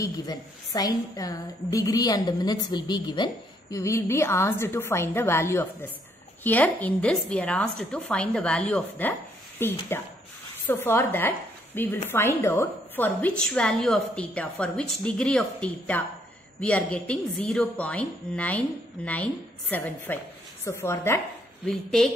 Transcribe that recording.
Given. Sine degree and the minutes will be given. You will be asked to find the value of this. Here in this we are asked to find the value of the theta. So for that we will find out for which value of theta, for which degree of theta we are getting 0.9975. So for that we will take